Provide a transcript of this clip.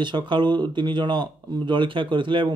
ସକାଳୁ 3 ଜଣ ଜଳଖିଆ କରିଥିଲେ ଏବଂ।